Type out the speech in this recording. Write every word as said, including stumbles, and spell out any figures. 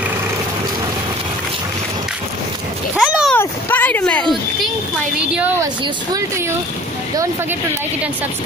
Hello, Spider-Man! If you think my video was useful to you, don't forget to like it and subscribe.